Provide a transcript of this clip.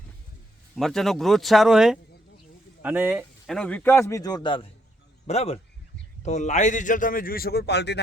મરચાંનો growth સારો છે અને એનો વિકાસ બી જોરદાર છે, બરાબર? તો લાઈવ રિઝલ્ટ તમે જોઈ શકો પાર્ટીના.